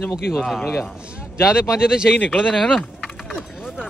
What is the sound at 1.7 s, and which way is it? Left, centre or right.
Speech, centre.